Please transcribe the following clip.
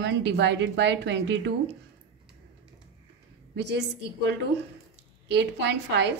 Divided by 22, which is equal to 8.5.